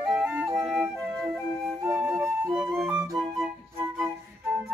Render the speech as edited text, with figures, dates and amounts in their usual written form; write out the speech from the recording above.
(no speech)